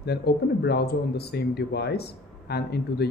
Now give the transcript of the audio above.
Then open a browser on the same device and into the